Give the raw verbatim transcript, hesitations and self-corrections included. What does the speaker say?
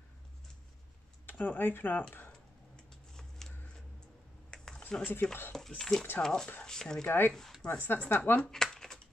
I'll open up. It's not as if you're zipped up. There we go. Right, so that's that one.